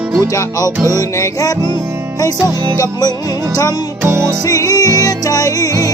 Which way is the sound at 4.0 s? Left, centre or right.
Right.